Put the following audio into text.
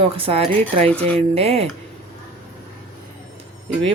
ఒకసారి ట్రై చేయండి. ఇవి.